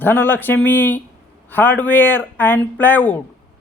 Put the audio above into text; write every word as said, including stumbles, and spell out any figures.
Dhanlaxmi hardware and plywood.